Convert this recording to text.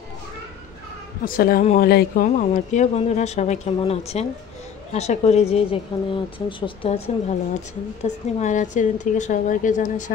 আসসালামু আলাইকুম আমার প্রিয় বন্ধুরা, সবাই কেমন আছেন? আশা করি যে যেখানে আছেন সুস্থ আছেন, ভালো আছেন। তাসনিম আয়রা চ্যানেল থেকে সবাইকে জানাই।